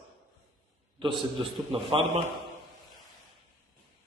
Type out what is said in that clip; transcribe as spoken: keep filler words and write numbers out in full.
Досить доступна фарба.